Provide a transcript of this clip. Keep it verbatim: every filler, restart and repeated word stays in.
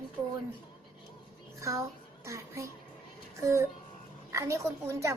ปูน เขาถ่ายให้ คือ อันนี้คุณปูนจับ